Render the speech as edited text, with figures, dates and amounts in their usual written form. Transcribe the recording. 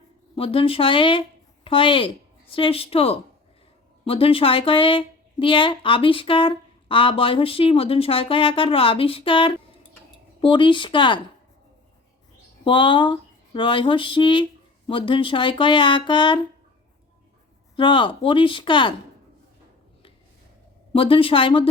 মধ্যন শয়ে ঠয়ে শ্রেষ্ঠ। মধ্যন শয় কয়ে দিয়ে আবিষ্কার, আ বয়হস্যি মধ্যন শয় কয়ে আকার র আবিষ্কার। পরিষ্কার, প রয়হস্যি মধ্যন শয় কয়ে আকার র পরিষ্কার। মধ্যন শয় মধ্যন।